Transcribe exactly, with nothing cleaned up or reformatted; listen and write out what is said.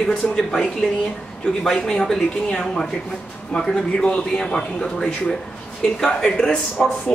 से मुझे बाइक लेनी है, क्योंकि बाइक मैं यहाँ पे लेके नहीं आया हूँ मार्केट में, मार्केट में भीड़ बहुत होती है, यहाँ पार्किंग का थोड़ा इशू है। इनका एड्रेस और फ़ोन।